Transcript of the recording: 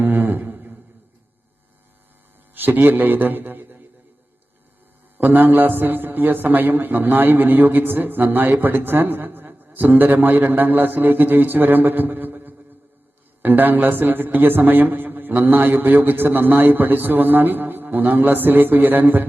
ശരിയല്ലേ ഇത്? ഒന്നാം ക്ലാസ്സിൽ കിട്ടിയ സമയം നന്നായി വിനിയോഗിച്ച് നന്നായി പഠിച്ചാൽ സുന്ദരമായി രണ്ടാം ക്ലാസ്സിലേക്ക് ജയിച്ചു വരാൻ പറ്റും. രണ്ടാം ക്ലാസ്സിൽ കിട്ടിയ സമയം നന്നായി ഉപയോഗിച്ച് നന്നായി പഠിച്ചു വന്നാൽ മൂന്നാം ക്ലാസ്സിലേക്ക് ഉയരാൻ പറ്റും.